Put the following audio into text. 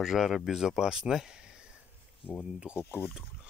Пожаробезопасный. Вон духовка курдук.